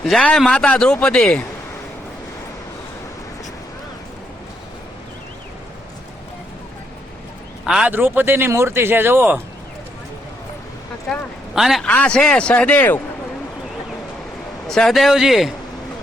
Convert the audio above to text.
જય માતા દ્રૌપદી. આ દ્રૌપદીની મૂર્તિ છે, જુઓ. અને આ છે સહદેવ, સહદેવજી.